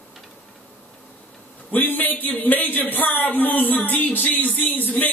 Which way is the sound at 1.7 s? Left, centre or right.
Left.